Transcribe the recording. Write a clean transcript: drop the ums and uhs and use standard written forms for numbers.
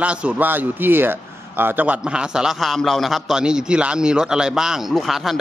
ล่าสุดว่าอยู่ที่ จังหวัดมหาสารคามเรานะครับ ตอนนี้อยู่ที่ร้านมีรถอะไรบ้าง ลูกค้าท่าน